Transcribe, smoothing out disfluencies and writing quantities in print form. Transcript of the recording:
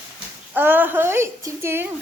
เออ เฮ้ย จริงๆ